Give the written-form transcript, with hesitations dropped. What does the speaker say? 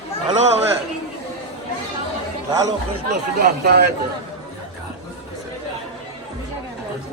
હાલો હવે, હાલો કૃષ્ણ સુદામ થાય.